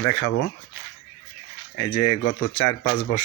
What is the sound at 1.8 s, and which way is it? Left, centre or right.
A man's voice, left.